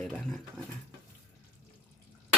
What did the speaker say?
નાખવાના.